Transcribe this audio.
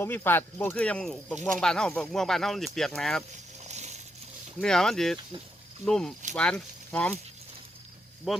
บ่มีฝาดบ่คือยังบักม่วงบ้านเฮาบักม่วงบ้านเฮามันสิเปียกหนาครับ เนื้อมันสิ นุ่มหวานหอม บ่